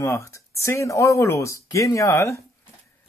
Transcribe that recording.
Gemacht. 10 Euro los. Genial.